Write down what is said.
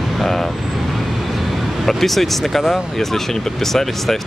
Подписывайтесь на канал, если еще не подписались, ставьте.